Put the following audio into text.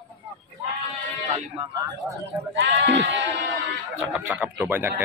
Cakep-cakep tuh banyak ya.